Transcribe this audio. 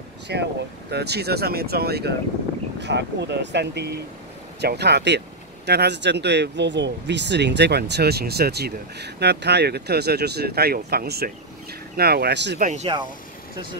现在我的汽车上面装了一个卡固的 3D 脚踏垫，那它是针对 Volvo V40 这款车型设计的。那它有一个特色就是它有防水。那我来示范一下哦，这是。